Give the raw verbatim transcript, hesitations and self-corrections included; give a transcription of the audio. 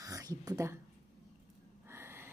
아, 이쁘다.